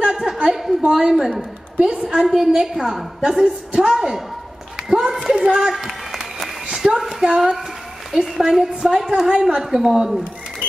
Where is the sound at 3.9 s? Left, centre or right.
Centre.